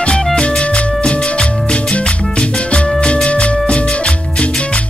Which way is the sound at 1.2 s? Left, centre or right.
Left.